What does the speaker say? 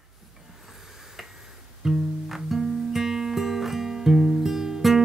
(no speech)